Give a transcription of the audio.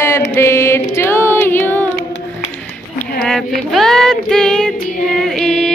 Birthday to you. Happy birthday, dear.